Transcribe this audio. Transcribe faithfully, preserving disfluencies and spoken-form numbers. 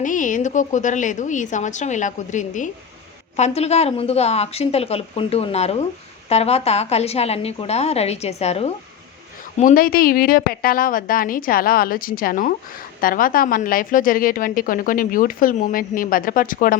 కానీ ఎందుకో కుదరలేదు. ఈ సంవత్సరం ఇలా కుదిరింది. పంతులు గారు ముందుగా అక్షింతలు కలుపుకుంటూ ఉన్నారు. తర్వాత కలశాలన్నీ కూడా రెడీ చేశారు. ముందైతే ఈ వీడియో పెట్టాలా వద్దా అని చాలా ఆలోచించాను. తర్వాత మన లైఫ్లో జరిగేటువంటి కొన్ని కొన్ని బ్యూటిఫుల్ మూమెంట్ని భద్రపరచుకోవడం.